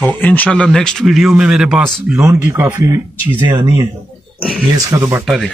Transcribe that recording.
और इंशाल्लाह next video में मेरे पास लोन की काफ़ी चीज़ें आनी है। ये इसका दुपट्टा देख।